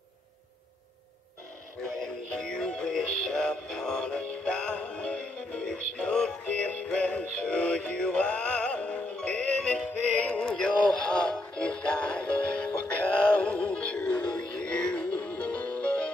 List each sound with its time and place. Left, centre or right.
1.8 s synthetic singing: centre
10.1 s music: left
10.4 s synthetic singing: centre
13.7 s music: centre